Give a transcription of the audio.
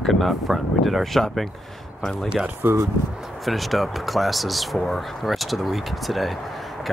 And not front. We did our shopping, finally got food, finished up classes for the rest of the week today.